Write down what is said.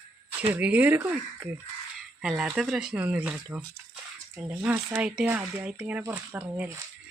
ചെറിയൊരു കുഴക്ക്, അല്ലാത്ത പ്രശ്നമൊന്നുമില്ല കേട്ടോ. 2 മാസമായിട്ട് ആദ്യമായിട്ട് ഇങ്ങനെ പുറത്തിറങ്ങല്ലേ.